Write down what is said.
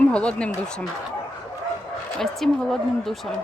Голодним душам. Ось цим голодним душам.